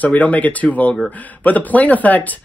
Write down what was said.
So we don't make it too vulgar. But the plane effect.